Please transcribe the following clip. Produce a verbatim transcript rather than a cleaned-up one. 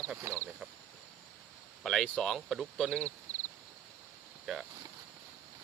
ครับพี่น้องเนี่ยครับ ปลาไหลสองปลาดุกตัวหนึ่ง ก็